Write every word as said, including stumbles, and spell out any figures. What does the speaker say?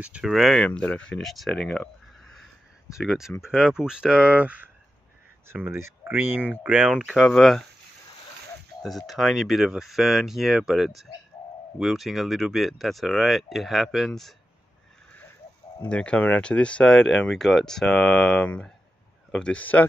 This terrarium that I finished setting up. So we got some purple stuff, some of this green ground cover. There's a tiny bit of a fern here, but it's wilting a little bit. That's all right, it happens. And then come around to this side and we got some of this